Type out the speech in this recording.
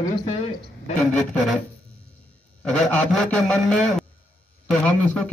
से केंद्रित करें। अगर आप लोग के मन में तो हम इसको।